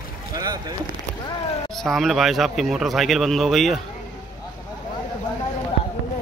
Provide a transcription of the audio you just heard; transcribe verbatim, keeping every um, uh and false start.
सामने भाई साहब की मोटरसाइकिल बंद हो गई है।